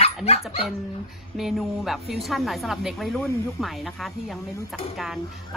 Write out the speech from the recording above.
อันนี้จะเป็นเมนูแบบฟิวชั่นหน่อยสำหรับเด็กวัยรุ่นยุคใหม่นะคะ ที่ยังไม่รู้จักการ